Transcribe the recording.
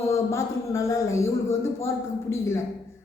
Bathroom நல்லா இல்லை, இவளுக்கு வந்து போகிறதுக்கு பிடிக்கல.